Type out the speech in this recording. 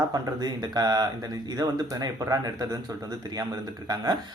பண்றது, இந்த இதை வந்து பார்த்தீங்கன்னா எப்படா நிறுத்துறதுன்னு சொல்லிட்டு வந்து தெரியாம இருந்துட்டு இருக்காங்க.